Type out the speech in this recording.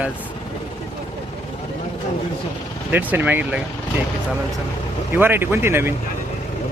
आज 150 मागितलं का? ठीक आहे, चालेल चालेल. ही व्हरायटी कोणती नवीन?